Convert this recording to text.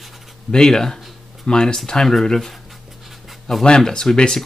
beta minus the time derivative of lambda. So we basically